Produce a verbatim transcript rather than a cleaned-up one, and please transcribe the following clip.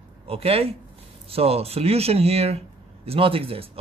Okay, so solution here is not exist.